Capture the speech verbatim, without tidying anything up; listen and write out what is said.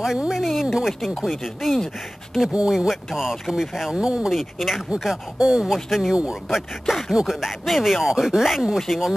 Find many interesting creatures. These slippery reptiles can be found normally in Africa or Western Europe. But just look at that. There they are, languishing on